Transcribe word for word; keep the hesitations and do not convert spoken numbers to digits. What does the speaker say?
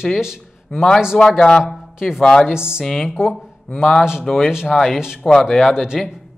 X, mais o h, que vale cinco mais dois raiz quadrada de